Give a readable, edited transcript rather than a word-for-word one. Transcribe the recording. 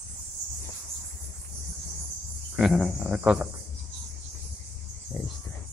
Ale kozak. Miejsce.